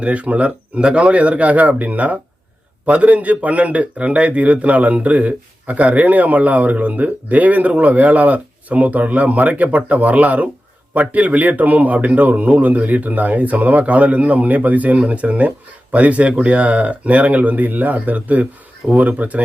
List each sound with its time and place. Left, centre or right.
0.0 s a man's voice: right